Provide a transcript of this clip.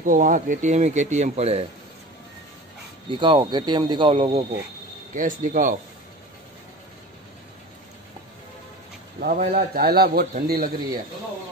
को वहाँ केटीएम ही केटीएम पड़े है। दिखाओ केटीएम दिखाओ लोगों को, कैश दिखाओ। ला भाई ला, चाय ला, बहुत ठंडी लग रही है।